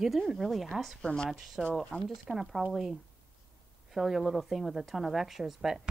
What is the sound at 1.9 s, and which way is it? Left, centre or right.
Speech, left.